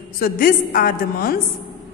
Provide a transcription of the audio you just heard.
So these are the months.